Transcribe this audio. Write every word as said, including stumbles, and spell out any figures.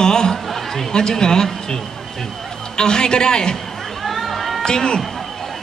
อ เอาจริงเหรอ ชื่อชื่อ เอาให้ก็ได้ จริง